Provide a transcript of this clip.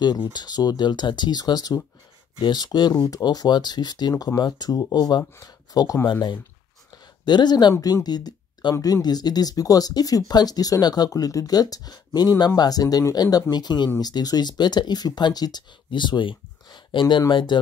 Square root. So delta t is equals to the square root of what? 15,2 over 4,9. The reason I'm doing this, it is because if you punch this on a calculator, you get many numbers and then you end up making a mistake. So it's better if you punch it this way. And then my